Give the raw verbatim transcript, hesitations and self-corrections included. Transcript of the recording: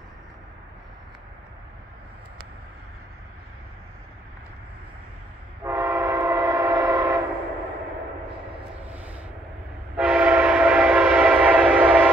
(no speech)